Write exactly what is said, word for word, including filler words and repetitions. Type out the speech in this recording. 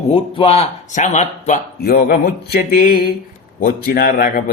భూత్వా సమత్వ యోగముచ్యతే. వచ్చినా రాకపోయినా.